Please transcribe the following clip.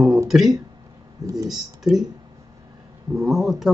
3, здесь 3. Мало того.